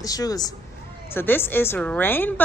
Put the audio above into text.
The shoes. So this is rainbow.